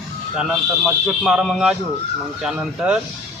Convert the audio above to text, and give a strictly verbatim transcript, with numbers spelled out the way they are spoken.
त्यानंतर मजबूत मारा मग आजू मग त्यानंतर.